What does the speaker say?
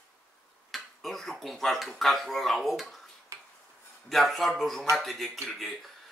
Nu știu cum faci tu cașul ăla ou, de absorbe o jumătate de kil de.